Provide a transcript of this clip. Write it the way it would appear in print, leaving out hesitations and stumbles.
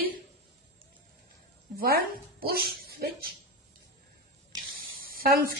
One push switch, some.